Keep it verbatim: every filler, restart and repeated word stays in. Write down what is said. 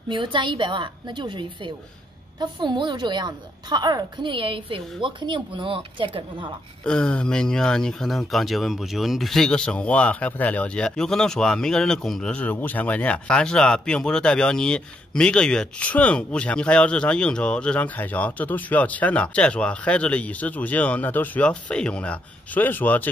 没有攒一百万，那就是一废物。他父母都这个样子，他儿肯定也一废物，我肯定不能再跟着他了。嗯，美女啊，你可能刚结婚不久，你对这个生活啊还不太了解。有可能说啊，每个人的工资是五千块钱，但是啊，并不是代表你每个月存五千，你还要日常应酬、日常开销，这都需要钱的。再说啊，孩子的衣食住行那都需要费用的，所以说这。